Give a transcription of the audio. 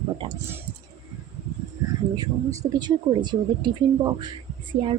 ওটা। আমি সমস্ত কিছুই করেছি, ওদের tiffin box share.